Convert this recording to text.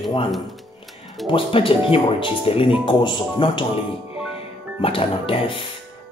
1. Postpartum hemorrhage is the leading cause of not only maternal death,